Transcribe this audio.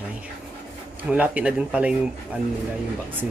Malapit na din pala yung ano nila, yung vaccine.